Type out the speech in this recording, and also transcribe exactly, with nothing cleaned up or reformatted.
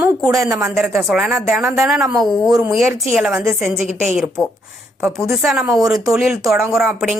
கூட இந்த மந்திரத்தை சொல்லலாம். ஏன்னா தினம் தினம் நம்ம ஒவ்வொரு முயற்சிகளை வந்து செஞ்சுக்கிட்டே இருப்போம். இப்போ புதுசாக நம்ம ஒரு தொழில் தொடங்குறோம் அப்படிங்க.